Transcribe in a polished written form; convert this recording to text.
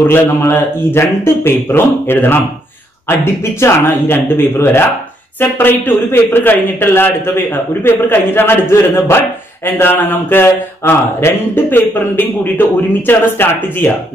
നമ്മൾ ഈ രണ്ട് പേപ്പറും എഴുതണം. അടുപ്പിച്ചാണ് ഈ രണ്ട് പേപ്പർ വരാ. സെപ്പറേറ്റ് ഒരു പേപ്പർ കഴിഞ്ഞിട്ടല്ല അടുത്ത, ഒരു പേപ്പർ കഴിഞ്ഞിട്ടാണ് അടുത്ത് വരുന്നത്. ബട്ട് എന്താണ്, നമുക്ക് രണ്ട് പേപ്പറിന്റെയും കൂടിയിട്ട് ഒരുമിച്ചാണ് സ്റ്റാർട്ട് ചെയ്യുക.